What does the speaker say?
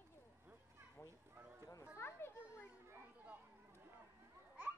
もういい？違うの。 3匹もいるね。本当だ。